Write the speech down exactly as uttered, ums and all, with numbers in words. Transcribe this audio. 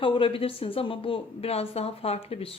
Kavurabilirsiniz ama bu biraz daha farklı bir